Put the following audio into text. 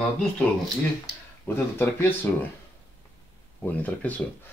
На одну сторону и вот эту трапецию, ой, не трапецию,